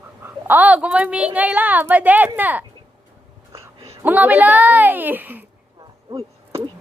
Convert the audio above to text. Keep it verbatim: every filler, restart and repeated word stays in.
อ๋อกูไม่มีไงล่ะประเด็นน่ะ มึงเอาไปเลย อุ้ยอุ้ย